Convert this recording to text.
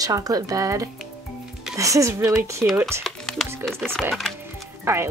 Chocolate bed. This is really cute. Oops, goes this way. All right,